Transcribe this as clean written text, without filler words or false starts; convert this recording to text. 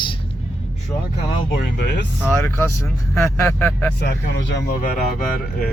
Şu an kanal boyundayız. Harikasın. Serkan hocamla beraber.